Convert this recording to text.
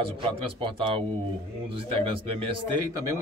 Para transportar um dos integrantes do MST e também um